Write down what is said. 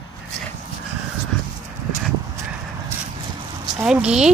Angie.